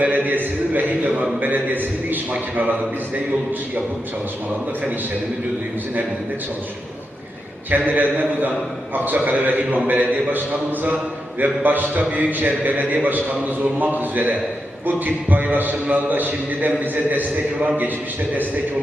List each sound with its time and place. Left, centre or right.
0.0 s a man's voice: right
7.7 s a man's voice: right